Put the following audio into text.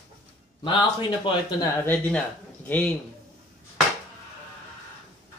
Ma, okay na po. Ito na. Ready na. Game.